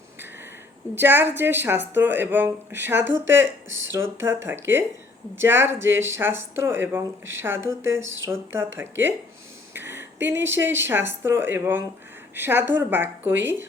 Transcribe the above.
যার যে শাস্ত্র এবং সাধুতে শ্রদ্ধা থাকে, যার যে শাস্ত্র এবং সাধুতে শ্রদ্ধা থাকে, তিনি সেই শাস্ত্র এবং সাধুর বাক্যই।